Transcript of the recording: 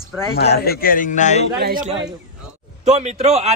મારે કેરિંગ નાઈ. તો મિત્રો.